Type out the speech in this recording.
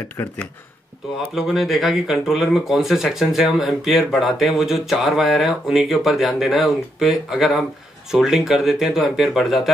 करते हैं। तो आप लोगों ने देखा कि कंट्रोलर में कौन से सेक्शन से हम एम्पियर बढ़ाते हैं, वो जो 4 वायर हैं उन्हीं के ऊपर ध्यान देना है। उन पे अगर हम सोल्डरिंग कर देते हैं तो एम्पियर बढ़ जाता है।